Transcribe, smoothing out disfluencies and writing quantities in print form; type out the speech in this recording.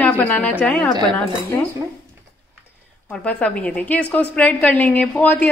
आप बनाना चाहें आप बना सकते हैं इसमें। और बस अब ये देखिए इसको स्प्रेड कर लेंगे। बहुत ही।